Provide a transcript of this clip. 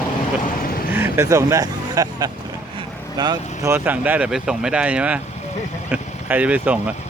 ไปส่งได้ น้องโทรสั่งได้แต่ไปส่งไม่ได้ใช่ไหม ใครจะไปส่งอะ